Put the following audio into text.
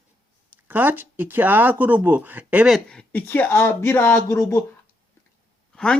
Kaç? 2A grubu. Evet, 2A, 1A grubu hangi